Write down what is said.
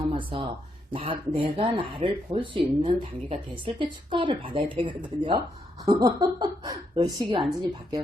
넘어서 내가 나를 볼 수 있는 단계가 됐을 때 축가를 받아야 되거든요. 의식이 완전히 바뀌어.